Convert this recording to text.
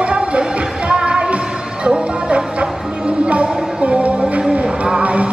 鄉里的街，老花兩手劍有過懷。